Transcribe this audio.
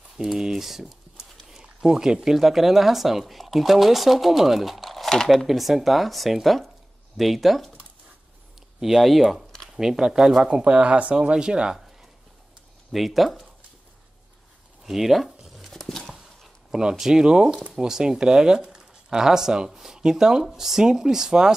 Isso. Por quê? Porque ele tá querendo a ração. Então esse é o comando. Você pede para ele sentar, senta, deita. E aí, ó, vem pra cá, ele vai acompanhar a ração, vai girar. Deita. Gira. Pronto, girou, você entrega a ração. Então, simples, fácil.